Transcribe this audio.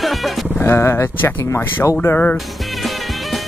Checking my shoulders.